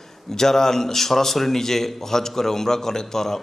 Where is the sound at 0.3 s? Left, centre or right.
Centre.